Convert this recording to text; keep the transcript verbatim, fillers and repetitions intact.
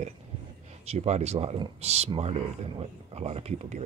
So your body's a lot smarter than what a lot of people give it.